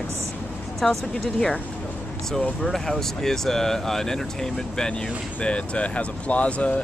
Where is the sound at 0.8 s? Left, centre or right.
Centre.